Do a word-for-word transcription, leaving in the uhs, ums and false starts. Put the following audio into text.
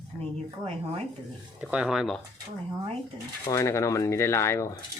อันนี้อยู่ก้อยห้อยตัวนี้ จะค่อยห้อยบ่ ก้อยห้อยตัวนี้ ห้อยนะก็เนาะมันมีได้หลายบ่